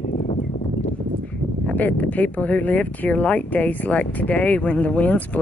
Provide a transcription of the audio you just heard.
I bet the people who lived here like days like today when the wind's blowing.